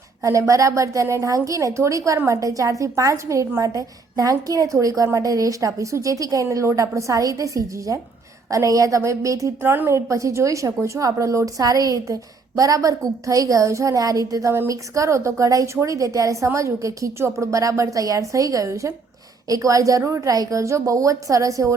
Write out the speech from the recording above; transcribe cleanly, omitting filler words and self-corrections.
અને બરાબર તેને ઢાંકીને થોડીક વાર માટે, 4થી 5 મિનિટ માટે ઢાંકીને થોડીક વાર માટે રેસ્ટ આપીશું, જેથી કરીને લોટ આપણો સારી રીતે સીજી જાય. અને અહીંયા તમે 2થી 3 મિનિટ પછી જોઈ શકો છો, આપણો લોટ સારી રીતે બરાબર કૂક થઈ ગયો છે. અને આ રીતે તમે મિક્સ કરો તો કઢાઈ છોડી દે ત્યારે સમજવું કે ખીચું આપણું બરાબર તૈયાર થઈ ગયું છે. એકવાર જરૂર ટ્રાય કરજો, બહુ જ સરસ એવો.